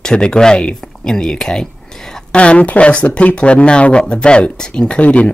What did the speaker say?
to the grave in the UK. And plus, the people had now got the vote, including